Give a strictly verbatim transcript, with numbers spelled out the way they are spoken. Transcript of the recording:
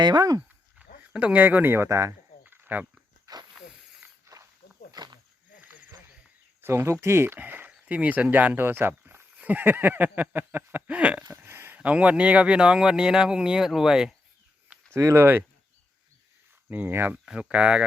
มั้ง มันต้องไงก็หนีวะตา ครับ ส่งทุกที่ที่มีสัญญาณโทรศัพท์ เอางวดนี้ครับพี่น้องงวดนี้นะพรุ่งนี้รวย ซื้อเลย นี่ครับ ลูกค้าก็